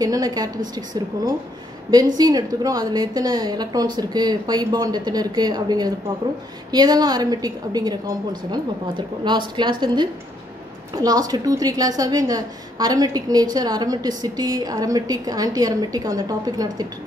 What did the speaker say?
என்னென்ன கேரக்டரிஸ்டிக்ஸ் இருக்கணும், பென்சீன் எடுத்துக்கிறோம், அதில் எத்தனை எலக்ட்ரான்ஸ் இருக்குது, பை பாண்ட் எத்தனை இருக்குது அப்படிங்கிறத பார்க்குறோம். எதெல்லாம் அரோமேட்டிக் அப்படிங்கிற காம்பவுண்ட்ஸ் எல்லாம் நம்ம பார்த்துருக்கோம். லாஸ்ட் கிளாஸ்லேருந்து லாஸ்ட் 2-3 கிளாஸாகவே இந்த aromatic nature, aromaticity, aromatic, anti aromatic அந்த டாபிக் நடத்திட்டு.